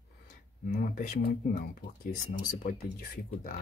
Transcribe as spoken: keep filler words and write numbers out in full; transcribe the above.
Não aperte muito não, porque senão você pode ter dificuldade.